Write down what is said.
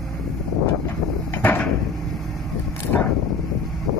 (no speech)